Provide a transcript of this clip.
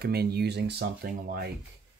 Recommend using something like